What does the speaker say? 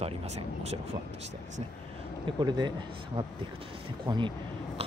ありません。お城不安としてはですね。で、これで下がっていくとですね、ここに。